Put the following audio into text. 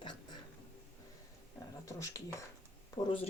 Так. Зараз трошки їх порозрізаю.